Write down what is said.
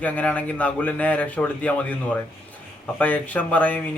അങ്ങനെയാണെങ്കിൽ നകുലനെ രക്ഷപ്പെടുത്തിയാൽ മതി എന്ന് പറയും. അപ്പം യക്ഷൻ പറയും, ഇനി